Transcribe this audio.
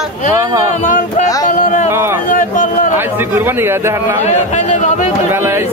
আইসি কুরবানি দেখেন না মেলায়।